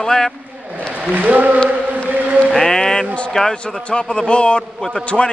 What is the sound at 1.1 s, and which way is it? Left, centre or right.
Speech, right.